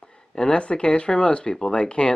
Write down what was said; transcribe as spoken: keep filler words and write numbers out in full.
And that's the case for most people. They can't.